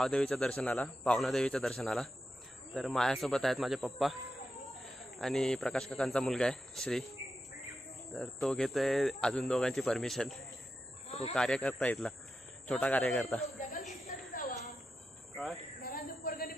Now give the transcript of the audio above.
गावदेवीच्या दर्शनाला, पावनादेवीच्या दर्शनाला. तर माझ्यासोबत आहेत माझे पप्पा आणि प्रकाश काकांचा मुलगा आहे श्री. तर तो घेतोय अजून दोघांची परमिशन. तो कार्यकर्ता इथला, छोटा कार्यकर्ता. काय?